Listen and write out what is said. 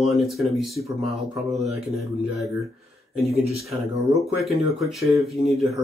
One, it's going to be super mild, probably like an Edwin Jagger. And you can just kind of go real quick and do a quick shave if you need to.